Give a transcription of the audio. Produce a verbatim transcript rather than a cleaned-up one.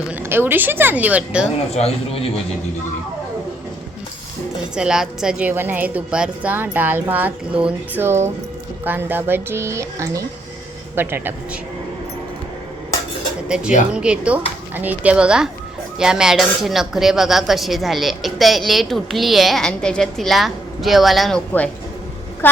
एवढीशीच आणली वाटतं. बघ ना, चाळीस रुपयाची भजी दिली तिने. तर चला, आजचा जेवण आहे दुपारचा डाल भात, लोणचं, कांदा भजी आणि बटाटा भजी. तर आता जेवून घेतो. आणि इथे बघा, या मॅडमचे नखरे बघा कसे झाले. एक तर लेट उठली आहे आणि त्याच्यात तिला जेवायला नको आहे.